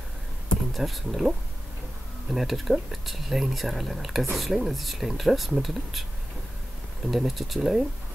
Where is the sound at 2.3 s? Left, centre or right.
Centre.